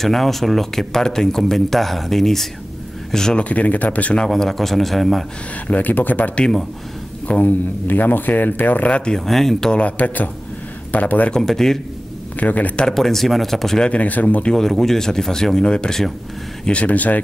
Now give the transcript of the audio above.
Son los que parten con ventaja de inicio. Esos son los que tienen que estar presionados cuando las cosas no salen mal. Los equipos que partimos con, digamos que el peor ratio, en todos los aspectos para poder competir, creo que el estar por encima de nuestras posibilidades tiene que ser un motivo de orgullo y de satisfacción y no de presión. Y ese mensaje.